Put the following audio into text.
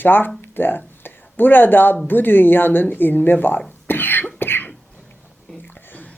Şarttı. Burada bu dünyanın ilmi var.